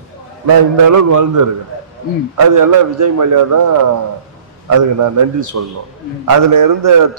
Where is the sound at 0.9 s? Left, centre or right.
Right.